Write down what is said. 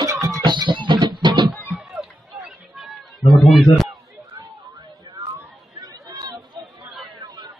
Number 27.